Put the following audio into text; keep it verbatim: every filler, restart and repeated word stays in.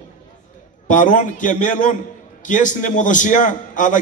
Παρόν και μέλλον και στην αιμοδοσία, αλλά